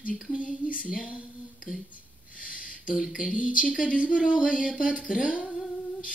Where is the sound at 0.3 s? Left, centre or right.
Right.